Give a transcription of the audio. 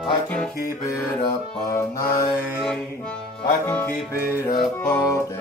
I can keep it up all night. I can keep it up all day.